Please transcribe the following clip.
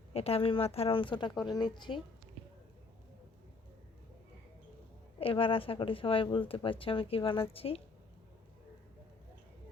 এটা আমি মাথার অংশটা করে নিচ্ছি। এবার আশা করি সবাই বুঝতে পারছো আমি কি বানাচ্ছি।